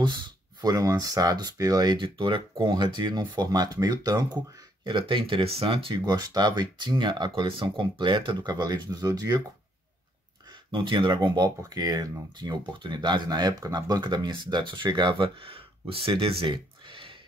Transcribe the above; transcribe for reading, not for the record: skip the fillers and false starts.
Foram lançados pela editora Conrad num formato meio tanco. Era até interessante, gostava e tinha a coleção completa do Cavaleiros do Zodíaco. Não tinha Dragon Ball porque não tinha oportunidade na época. Na banca da minha cidade só chegava o CDZ.